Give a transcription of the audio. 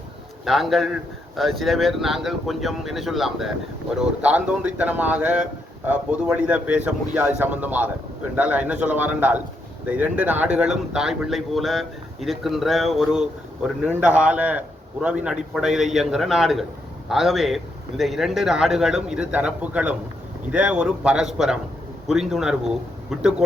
நாங்கள் சில பேர் நாங்கள் கொஞ்சம் என்ன சொல்லலாம், இந்த ஒரு ஒரு தாந்தோன்றித்தனமாக பொது வழியில பேச முடியாது சம்பந்தமாக என்றால் நான் என்ன சொல்ல வரேன்றால், இந்த இரண்டு நாடுகளும் தாய் பிள்ளை போல இருக்கின்ற ஒரு ஒரு நீண்டகால உறவின் அடிப்படையில் இயங்குகிற நாடுகள். ஆகவே இந்த இரண்டு நாடுகளும் இரு தரப்புகளும் இதை ஒரு பரஸ்பரம் புரிந்துணர்வு விட்டு.